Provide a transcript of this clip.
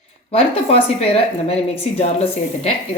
வறுத்த பாசிப்பயிரை இந்த மாதிரி மிக்சி ஜாரில் சேர்த்துட்டேன். இதை